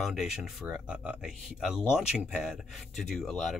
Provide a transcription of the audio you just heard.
Foundation for a launching pad to do a lot of